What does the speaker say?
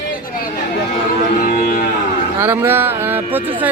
আর আমরা প্রচুর।